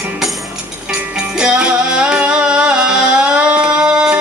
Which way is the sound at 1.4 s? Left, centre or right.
Centre.